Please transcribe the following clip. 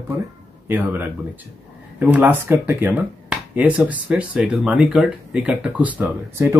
পরে এভাবে রাখবো নিচে। এবং লাস্ট কার্ডটা কি আমার S of স্পেডস, এটা মানি কার্ড, এই কার্ডটা খুঁজতে হবে। সেটা।